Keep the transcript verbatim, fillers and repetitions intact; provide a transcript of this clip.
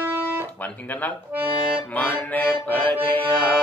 ون فنگر نال۔ من بھریا۔